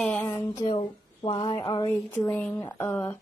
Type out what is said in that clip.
And why are we doing a